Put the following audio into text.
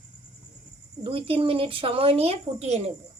2-3 minute সময় নিয়ে ফুটিয়ে নেব।